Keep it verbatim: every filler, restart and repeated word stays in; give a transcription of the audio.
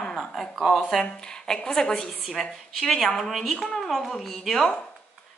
E cose, e cose cosissime. Ci vediamo lunedì con un nuovo video.